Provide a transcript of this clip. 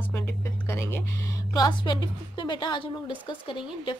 25 करेंगे। क्लास 25 में बेटा आज हम लोग डिस्कस करेंगे।